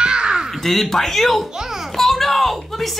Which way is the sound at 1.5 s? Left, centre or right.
Centre.